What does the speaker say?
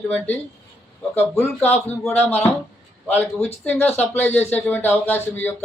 ఒక బుల్ కాఫ్ను కూడా మనం వాళ్ళకి ఉచితంగా సప్లై చేసేటువంటి అవకాశం ఈ యొక్క.